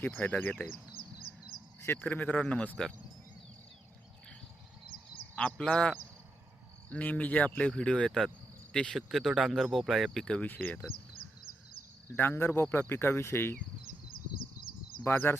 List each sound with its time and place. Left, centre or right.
0.0 s speech: left
2.0 s speech: centre
5.4 s speech: centre
6.9 s speech: centre
9.0 s speech: centre
10.2 s speech: centre
10.5 s speech: left
12.1 s speech: left
15.0 s speech: left